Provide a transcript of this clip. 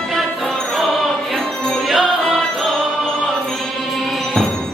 Здоров'я у його домі.